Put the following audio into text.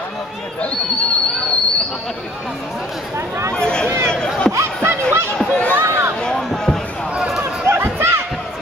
Son, you waiting too long. Attack!